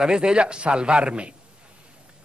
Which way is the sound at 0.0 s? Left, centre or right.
Right.